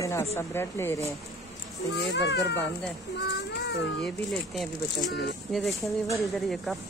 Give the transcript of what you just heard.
मिनासा bread ले रहे हैं, तो ये बर्गर बंद है, तो ये भी लेते हैं अभी बच्चों के लिए। ये देखें वीवर, इधर ये कप।